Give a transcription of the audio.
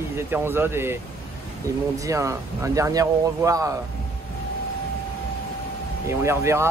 Ils étaient en zode et ils m'ont dit un dernier au revoir. Et on les reverra.